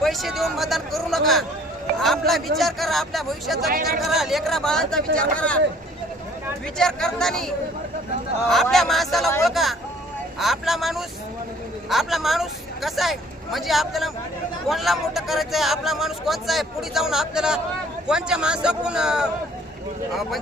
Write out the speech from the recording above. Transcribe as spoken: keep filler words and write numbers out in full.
पैसे देऊन मतदान करू नका. आपला विचार करा, आपल्या भविष्याचा विचार करा, लेकरा बाळांचा विचार करा. विचार करताना आपल्या माणसाला ओळखा. आपला माणूस आपला माणूस कसा आहे, म्हणजे आपल्याला कोणाला मोठं करायचं आहे, आपला माणूस कोणचा आहे, पुढे जाऊन आपल्याला कोणत्या माणसाकडून अं,